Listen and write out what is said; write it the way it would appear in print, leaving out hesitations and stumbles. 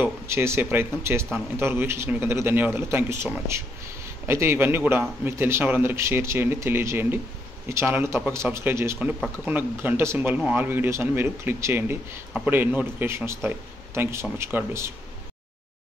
చేసే ప్రయత్నం చేస్తాను. ఇంతవరకు వీక్షించిన మీకు అందరికీ ధన్యవాదాలు. Thank you so much. అయితే ఇవన్నీ కూడా మీకు తెలిసిన వారందరికీ షేర్ చేయండి, తెలియజేయండి. ఈ ఛానల్ను తప్పక సబ్స్క్రైబ్ చేసుకోండి. పక్కకున్న గంట సింబల్ను ఆల్ వీడియోస్ అని మీరు క్లిక్ చేయండి, అప్పుడే నోటిఫికేషన్ వస్తాయి. Thank you so much. God bless you.